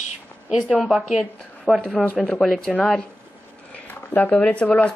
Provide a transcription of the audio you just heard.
Este un pachet foarte frumos pentru colecționari. Dacă vreți să vă luați.